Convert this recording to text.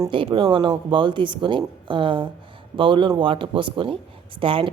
అంటే ఇప్పుడు మనం ఒక బౌల్ తీసుకొని బౌల్లో వాటర్ పోసుకొని స్టాండ్.